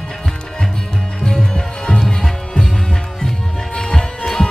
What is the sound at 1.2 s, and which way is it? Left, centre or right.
Music, centre.